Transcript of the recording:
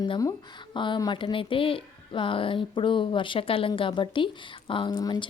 Mutton అయితే ఇప్పుడు వర్షాకాలం కాబట్టి మంచి.